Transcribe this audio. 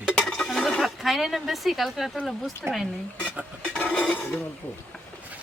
আমি তো ভাত খাই নাই না বেশি, কালকে রাতে বুঝতে পারি নাই। অল্প।